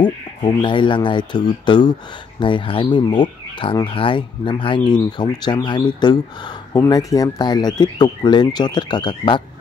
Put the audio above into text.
Hôm nay là ngày thứ tư, ngày 21 tháng 2 năm 2024. Hôm nay thì em Tài lại tiếp tục lên cho tất cả các bác.